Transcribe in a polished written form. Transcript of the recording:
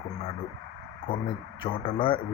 కొన్ని చోటల.